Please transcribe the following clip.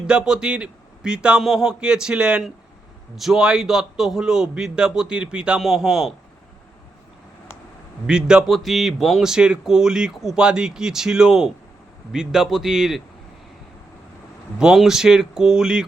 বিদ্যাপতির পিতামহ কে ছিলেন? জয় দত্ত হল বিদ্যাপতির পিতামহ। বিদ্যাপতি বংশের কৌলিক উপাধি কি ছিল? বিদ্যাপতির বংশের কৌলিক